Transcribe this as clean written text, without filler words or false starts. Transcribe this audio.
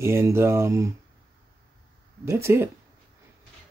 And that's it.